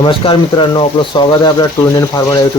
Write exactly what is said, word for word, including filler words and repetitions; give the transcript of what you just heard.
नमस्कार मित्रांनो, आपलं स्वागत आहे आपल्या to Indian farmer YouTube.